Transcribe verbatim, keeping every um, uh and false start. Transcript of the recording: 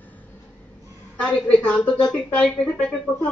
তারিখ রেখা, আন্তর্জাতিক তারিখ রেখাটাকে কোথাও।